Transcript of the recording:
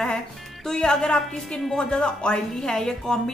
है। तो ये अगर आपकी स्किन बहुत ज़्यादा ऑयली है या।